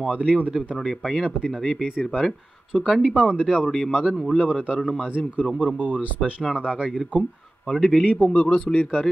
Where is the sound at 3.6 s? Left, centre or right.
Centre.